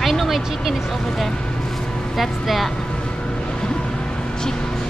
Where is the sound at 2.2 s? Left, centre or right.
Centre.